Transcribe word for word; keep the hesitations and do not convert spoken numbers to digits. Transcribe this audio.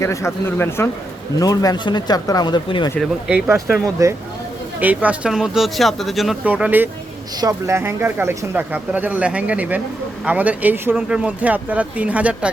সাথে নূর ম্যানশন, নূর ম্যানশনের চারতলা আমাদের পূর্ণিমা শাড়ি। এবং এই পাঁচটার মধ্যে এই পাঁচটার মধ্যে হচ্ছে আপনাদের জন্য টোটালি সব লেহেঙ্গার কালেকশন রাখা। আপনারা যারা লেহেঙ্গা নেবেন, আমাদের এই শোরুমটার মধ্যে আপনারা তিন হাজার টাকা।